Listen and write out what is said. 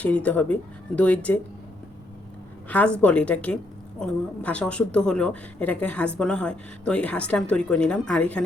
নিতে হবে। দইয়ের যে হাঁস বলে এটাকে, ভাষা অশুদ্ধ হলেও এটাকে হাঁস বলা হয়। তো এই হাঁসটা আমি তৈরি করে নিলাম। আর এখানে।